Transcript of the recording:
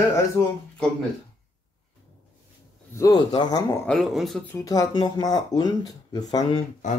Also kommt mit. So, da haben wir alle unsere Zutaten nochmal und wir fangen an.